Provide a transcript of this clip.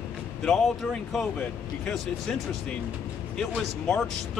That all during COVID, because it's interesting, it was March